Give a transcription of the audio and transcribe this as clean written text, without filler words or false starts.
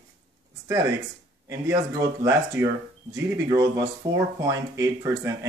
Statistics, India's growth last year, GDP growth was 4.8%.